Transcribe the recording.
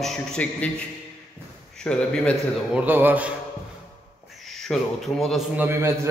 Yükseklik. Şöyle 1 metre de orada var. Şöyle oturma odasında 1 metre.